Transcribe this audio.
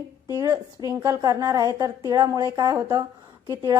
तीळ स्प्रिंकल करणार आहे. तर तिळामुळे काय होतं की तिळा